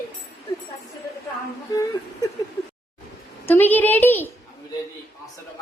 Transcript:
তুমি কি রেডি? আমি রেডি। 500 টাকা।